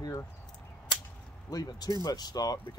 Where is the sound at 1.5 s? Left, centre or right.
Left.